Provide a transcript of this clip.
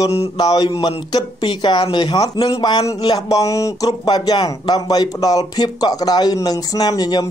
ដោយមិនគិតពីការនឿយហត់ និងបានលះបង់គ្រប់បែបយ៉ាងដើម្បីផ្ដល់ភាពកក់ក្ដៅនិងស្នាមញញឹម។